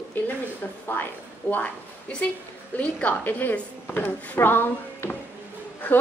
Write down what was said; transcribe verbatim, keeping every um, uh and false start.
Eliminate the fire. Why? You see, Ligao, it is uh, from.